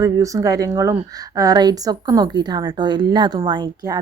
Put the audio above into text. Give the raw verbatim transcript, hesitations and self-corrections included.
റിവ്യൂസും കാര്യങ്ങളും റേറ്റ്സൊക്കെ നോക്കിയിട്ടാണ് കേട്ടോ എല്ലാതും വാങ്ങിക്കുക.